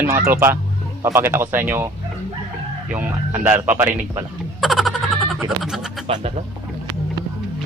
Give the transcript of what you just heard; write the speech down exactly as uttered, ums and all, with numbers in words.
Mga tropa, papakita ko sa inyo yung andar, paparinig pala. Dito, paandar daw.